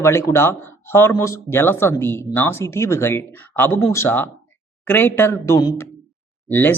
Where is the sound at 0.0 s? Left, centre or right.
Centre.